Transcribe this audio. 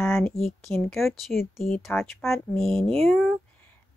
And you can go to the touchpad menu.